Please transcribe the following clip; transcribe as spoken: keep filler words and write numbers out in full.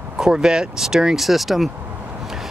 Corvette steering system.